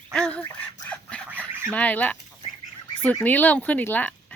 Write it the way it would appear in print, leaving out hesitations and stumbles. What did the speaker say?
มาอีกละ ศึกนี้เริ่มขึ้นอีกละ